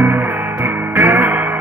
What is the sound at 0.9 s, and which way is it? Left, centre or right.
Music, right.